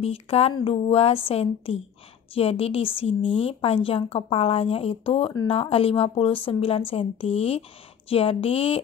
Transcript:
Lebihkan 2 cm. Jadi di sini panjang kepalanya itu 59 cm. Jadi